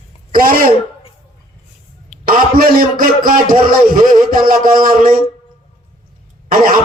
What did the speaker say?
कारण आपलं नेमकं काय ठरलंय हे त्यांना कळणार नाही आणि.